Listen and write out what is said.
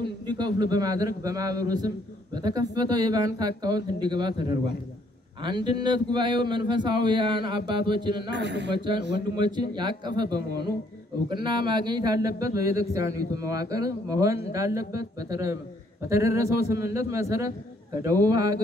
እንዲከፍሉ በማድረግ በማህበሩ ስም በተከፈተው የባንክ አካውንት እንዲገባ ተደርጓል። አንድነት ጉባኤው መንፈሳዊያን አባቶችንና ወንድሞችን ያቀፈ በመሆኑ እውቅና ማግኘት ያለበት በቤተክርስቲያኒቱ መዋቅር መሆን እንዳለበት በተደረሰው ስምምነት መሰረት ከደቡብ።